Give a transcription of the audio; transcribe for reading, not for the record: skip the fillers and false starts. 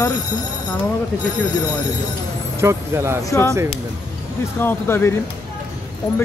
Çağırırsın. Yani ona da teşekkür ediyorum ayrıca. Çok güzel abi. Çok Şu an sevindim. Discount'u da vereyim. 15.